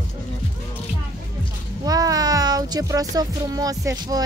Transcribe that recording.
Wow, ce prosop frumos se fă.